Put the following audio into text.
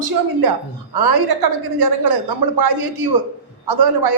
സംശയവുമില്ല. ആയിരക്കണക്കിന് ജനങ്ങൾ നമ്മൾ പാലിയേറ്റീവ്, അതുപോലെ.